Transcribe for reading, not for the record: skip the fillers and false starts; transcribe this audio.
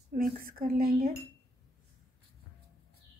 Mix कर लेंगे।